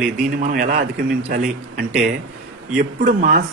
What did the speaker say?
దీన్ని మనం ఎలా అధిగమించాలి అంటే, ఎప్పుడు మాస్